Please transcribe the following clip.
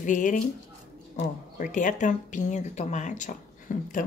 Verem, ó, cortei a tampinha do tomate, ó.